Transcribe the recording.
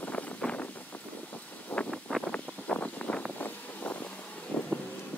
(no speech)